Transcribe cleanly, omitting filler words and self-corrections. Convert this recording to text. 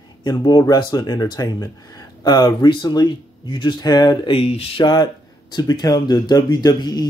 in World Wrestling Entertainment. Recently, you just had a shot to become the WWE